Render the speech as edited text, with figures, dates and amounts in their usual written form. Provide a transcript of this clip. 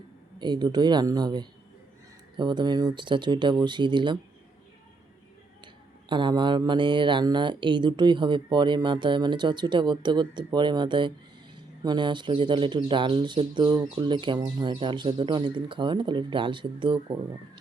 এই দুটোই রান্না হবে। তো প্রথমে আমি উচ্ছে চচ্চড়িটা বসিয়ে দিলাম। আর আমার মানে রান্না এই দুটোই হবে, পরে মাথায় মানে চচ্চড়িটা করতে করতে পরে মাথায় মানে আসলো যে তাহলে একটু ডাল সেদ্ধ করলে কেমন হয়, ডাল সেদ্ধটা অনেকদিন খাওয়া হয় না, তাহলে একটু ডাল সেদ্ধও করবো।